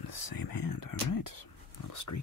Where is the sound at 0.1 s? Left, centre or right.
Left.